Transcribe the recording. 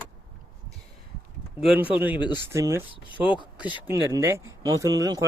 Görmüş olduğunuz gibi ısıtımız soğuk kış günlerinde motorumuzun.